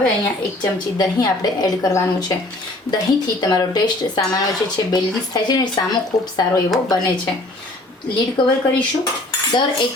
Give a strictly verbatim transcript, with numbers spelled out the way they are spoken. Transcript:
હવે અહીંયા એક ચમચી દહીં આપણે એડ કરવાનું છે. દહીંથી તમારો ટેસ્ટ સામાનો જે છે બેલેન્સ થાય છે અને સામો ખૂબ સારો એવો બને છે. લીડ કવર કરીશું. દર એક